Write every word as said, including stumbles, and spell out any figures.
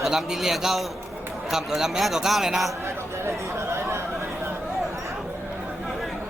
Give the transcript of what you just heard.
ตัวดำที่เรียกเข้า คำตัวดำแม่ตัวก้าเลยนะ